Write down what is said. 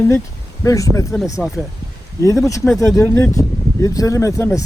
Derinlik 500 metre mesafe. 7,5 metre derinlik, 750 metre mesafe.